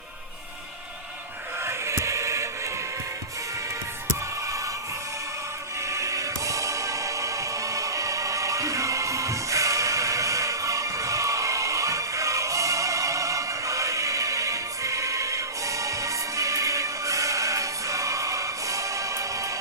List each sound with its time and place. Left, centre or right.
1.6 s music: right
4.4 s music: right
5.8 s music: right